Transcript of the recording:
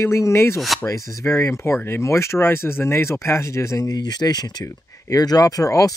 Saline nasal sprays is very important. It moisturizes the nasal passages in the eustachian tube. Eardrops are also